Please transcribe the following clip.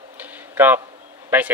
ก็ไปเส